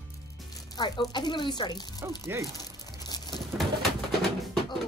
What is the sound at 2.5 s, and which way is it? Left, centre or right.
Crunch, centre.